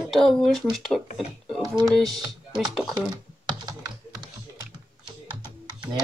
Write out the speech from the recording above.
Da, wo ich mich drücke, obwohl ich mich ducke.